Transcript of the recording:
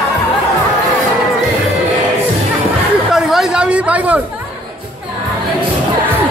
Sorry, bye, Sabi, bye, bye.